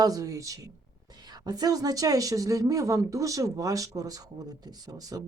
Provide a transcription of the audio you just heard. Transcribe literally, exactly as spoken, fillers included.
Зв'язуючий. А це означає, що з людьми вам дуже важко розходитися, особливо.